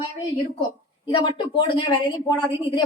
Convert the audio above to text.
இருக்கும். இதை மட்டும் போடுங்க, வேற எதையும் போடாதீங்கன்னு இதுலயே.